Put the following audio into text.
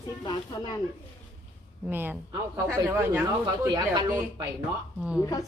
10 บาทเท่านั้น แม่น เอาเขาไปซื้อเนาะ เขาเสียค่ารถไปเนาะ เขา